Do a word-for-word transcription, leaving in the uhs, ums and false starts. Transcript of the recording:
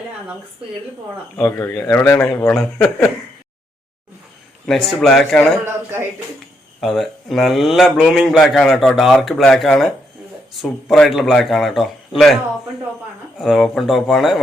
നമുക്ക് സ്പീഡിൽ പോണം. ഓക്കെ ഓക്കെ എവിടെയാണ് പോണത്? നെക്സ്റ്റ് ബ്ലാക്ക് ആണ്. ഉള്ളവർക്കായിട്ട്. അതെ, നല്ല ബ്ലൂമിങ് ബ്ലാക്ക് ആണ് കേട്ടോ. ഡാർക്ക് ബ്ലാക്ക് ആണ്, സൂപ്പർ ആയിട്ടുള്ള ബ്ലാക്ക് ആണ് കേട്ടോ, അല്ലേ? ഓപ്പൺ ടോപ്പാണ്. അത് ഓപ്പൺ ടോപ്പാണ്.